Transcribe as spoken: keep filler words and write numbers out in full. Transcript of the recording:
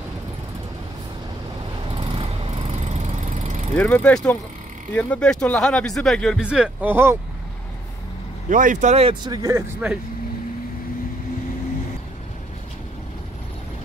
yirmi beş ton yirmi beş ton lahana bizi bekliyor bizi. Oho. Ya iftara yetişirik ya yetişmeyiz.